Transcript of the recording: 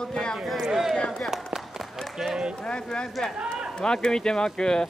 マーク見て、マーク。